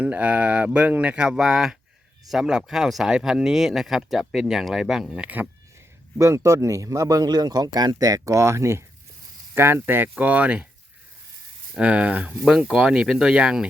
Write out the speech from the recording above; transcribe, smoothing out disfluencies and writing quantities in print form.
เบิ้งนะครับว่า สำหรับข้าวสายพันธุ์นี้นะครับจะเป็นอย่างไรบ้างนะครับ เบื้องต้นนี่มาเบิ้งเรื่องของการแตกกอนี่ การแตกกอนี่ เบิ้งกอนี่เป็นตัวอย่างนี่